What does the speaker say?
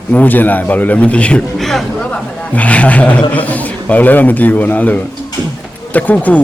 ငိုချင်လာရင်ဘာလို့လဲမသိဘူးဘာလို့လဲမသိဘူးပေါ့နော်အဲ့လိုတခုခု။